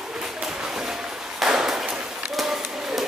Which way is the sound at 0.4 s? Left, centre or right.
Centre.